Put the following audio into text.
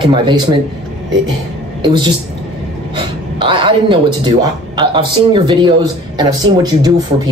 In my basement. It was just, I didn't know what to do. I've seen your videos and I've seen what you do for people.